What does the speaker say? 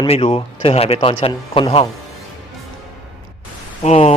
ไม่รู้ เธอหายไปตอนฉันค้นห้อง โอ้